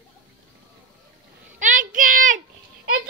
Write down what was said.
Oh God! It's